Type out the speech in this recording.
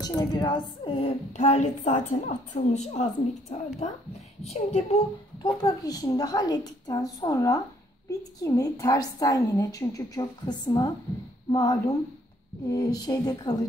İçine biraz perlit zaten atılmış az miktarda. Şimdi bu toprak işini de hallettikten sonra bitkimi tersten yine, çünkü kök kısmı malum şeyde kalacak.